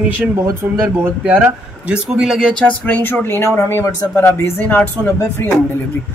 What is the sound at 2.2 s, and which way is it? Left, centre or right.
Speech, centre.